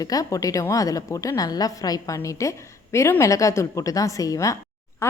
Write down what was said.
பொட்டேட்டோவும் அதில் போட்டு நல்லா ஃப்ரை பண்ணிவிட்டு வெறும் மிளகாத்தூள் போட்டு தான் செய்வேன்.